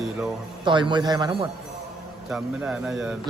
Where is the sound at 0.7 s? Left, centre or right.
Centre.